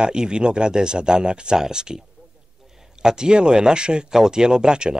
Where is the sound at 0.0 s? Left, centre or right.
Right.